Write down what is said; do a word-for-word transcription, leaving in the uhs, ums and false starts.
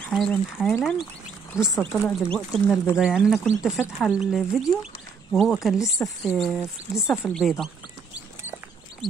حالا حالا لسه طلع دلوقتي من البيضة. يعني أنا كنت فاتحة الفيديو وهو كان لسه في لسه في البيضة.